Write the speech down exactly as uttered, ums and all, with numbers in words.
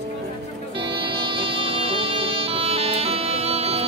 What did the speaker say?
(no speech)